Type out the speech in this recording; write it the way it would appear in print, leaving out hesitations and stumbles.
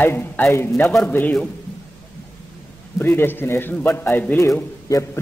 I never believe predestination, but I believe a